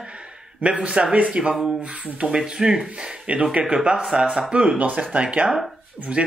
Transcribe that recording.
Mais vous savez ce qui va vous tomber dessus. Et donc, quelque part, ça peut, dans certains cas, vous aider.